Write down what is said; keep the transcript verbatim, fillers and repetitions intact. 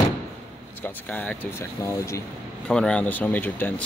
It's got Skyactiv technology. Coming around, there's no major dents.